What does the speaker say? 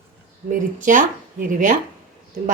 मिरच्या हिरव्या.